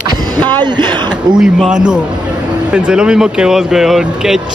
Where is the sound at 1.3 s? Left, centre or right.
Centre.